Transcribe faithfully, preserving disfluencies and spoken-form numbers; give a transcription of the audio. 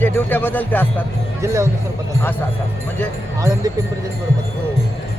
ड्युट्या बदलत्या असतात? जिल्ह्यानुसार बदल. असं असं असं म्हणजे आळंदी, पिंपरी चिंचवड बदल. हो.